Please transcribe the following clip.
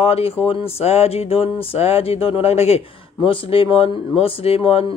Salihun, sajidun, sajidun. Ulang lagi. Muslimun, muslimun.